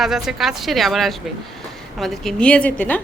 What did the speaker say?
কাজ আছে, কাজ সেরে আবার আসবে আমাদেরকে নিয়ে যেতে না।